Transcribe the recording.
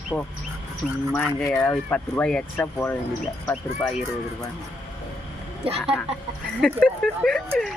போ, சும்மா இங்கே ஏதாவது 10 ரூபாய் எக்ஸ்ட்ரா போட வேண்டியதில்லை. 10 ரூபாய் 20 ரூபாய்.